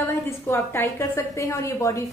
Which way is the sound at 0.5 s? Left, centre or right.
Left.